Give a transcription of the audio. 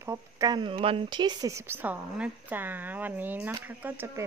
พบกันวันที่ 42 นะจ๊ะ วันนี้นะคะก็จะเป็น